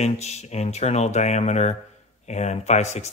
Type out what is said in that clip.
Inch internal diameter and 5/16